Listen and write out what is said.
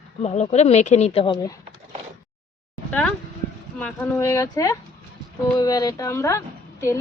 ভালো করে মেখে নিতে হবে। এটা মাখানো হয়ে গেছে। তো এবার এটা আমরা তেলে।